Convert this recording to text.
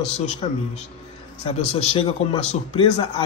Os seus caminhos. Essa pessoa chega como uma surpresa